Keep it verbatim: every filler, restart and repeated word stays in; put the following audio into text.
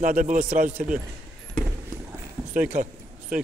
Надо было сразу тебе. Стойка, стойка.